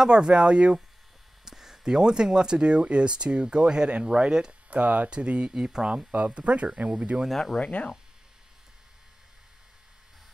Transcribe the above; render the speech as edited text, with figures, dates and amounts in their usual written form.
Our value. The only thing left to do is to go ahead and write it to the EEPROM of the printer, and we'll be doing that right now.